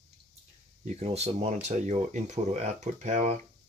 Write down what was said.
You can also monitor your input or output power.